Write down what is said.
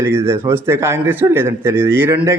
తెలుగుదేశం వస్తే కాంగ్రెస్, లేదంటే తెలుగుదేశం. ఈ రెండే.